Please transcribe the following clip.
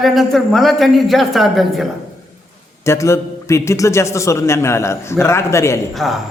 आल्यानंतर मला त्यांनी जास्त अभ्यास दिला. त्यातलं पेटीतलं जास्त स्वरज्ञान मिळालं, रागदारी आली. हा.